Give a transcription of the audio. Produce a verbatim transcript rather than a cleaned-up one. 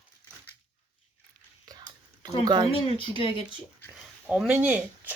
그럼 누가 범인을 죽여야겠지? 범인이.